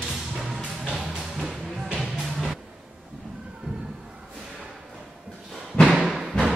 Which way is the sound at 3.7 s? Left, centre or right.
Right.